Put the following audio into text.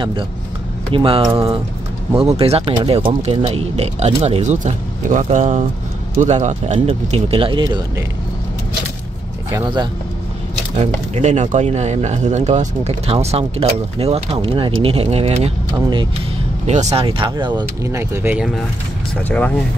Nhầm được. Nhưng mà mỗi một cái rắc này nó đều có một cái lẫy để ấn vào để rút ra. Thì các bác rút ra các bác phải ấn được tìm được cái lẫy đấy để kéo nó ra. Đến đây là coi như là em đã hướng dẫn các bác cách tháo xong cái đầu rồi. Nếu các bác hỏng như này thì liên hệ ngay với em nhé. Không thì nếu ở xa thì tháo cái đầu như này gửi về cho em sửa cho các bác nhé.